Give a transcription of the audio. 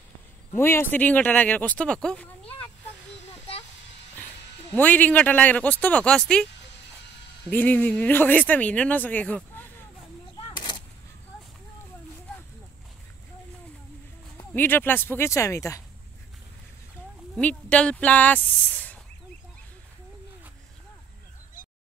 मै अस्ति रिङ्गटा लागेर कस्तो भएको, मै रिङ्गटा लागेर कस्तो भएको अस्ति, भिनी नगएस् त हिँड्नु नसकेको। मिडल प्लास पुगेछु हामी त, मिडल प्लास।